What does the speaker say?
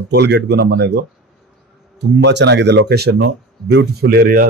Toll ಗೇಟ್ಗೂ ನಮ್ಮ ಮನೆಗೂ. ತುಂಬ ಚೆನ್ನಾಗಿದೆ location, beautiful area.